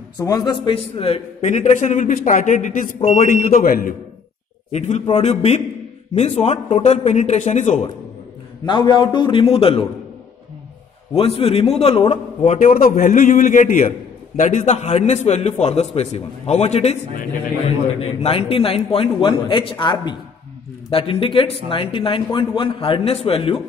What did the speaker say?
So once the space penetration will be started, it is providing you the value. It will produce beep, means what? Total penetration is over. Now we have to remove the load. Once we remove the load, whatever the value you will get here, that is the hardness value for the specimen. How much it is? 99.1 HRB. That indicates 99.1 hardness value.